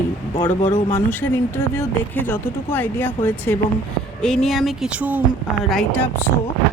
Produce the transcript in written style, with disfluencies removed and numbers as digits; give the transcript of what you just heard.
বড় বড় মানুষের ইন্টারভিউ দেখে যতটুকু আইডিয়া হয়েছে এবং এই নিয়ে আমি কিছু রাইট আপসও।